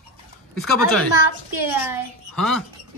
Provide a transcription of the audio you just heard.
इसका बच्चा है? माप के आए। हाँ।